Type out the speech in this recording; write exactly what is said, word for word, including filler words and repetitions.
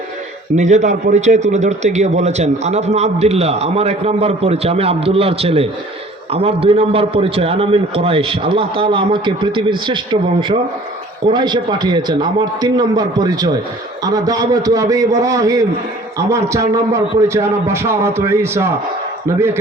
নিজে তার পরিচয় তুলে ধরতে গিয়ে বলেছেন, আনাফ আবদুল্লাহ, আমার এক নম্বর পরিচয় আমি আবদুল্লাহর ছেলে। আমার দুই নম্বর পরিচয় আনামিন কোরাইশ, আল্লাহ তাআলা আমাকে পৃথিবীর শ্রেষ্ঠ বংশ কোরাইশে পাঠিয়েছেন। আমার তিন নম্বর পরিচয় আনা দাওয়াতু আবি ইব্রাহিম। আমার চার নম্বর পরিচয় আনা বাশারাতু ঈসা। নবী।